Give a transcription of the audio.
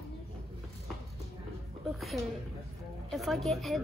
Okay, if I get hit.